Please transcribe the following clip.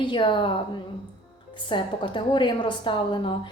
Все по категоріям розставлено.